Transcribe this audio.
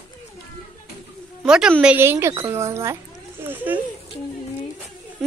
Bu arada Meleğin de kanalı var.